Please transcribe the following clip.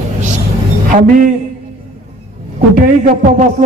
आम्ही कुठेही गप्प बसलो.